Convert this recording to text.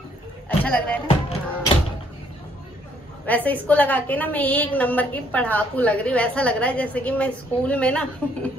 अच्छा लग रहा है ना? हाँ। वैसे इसको लगा के ना मैं एक नंबर की पढ़ाकू लग रही हूँ, ऐसा लग रहा है जैसे कि मैं स्कूल में ना।